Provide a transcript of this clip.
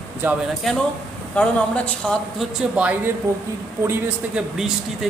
যাবে না। কেন? কারণ আমরা ছাদ হচ্ছে বাইরের পরিবেশ থেকে, বৃষ্টি থেকে।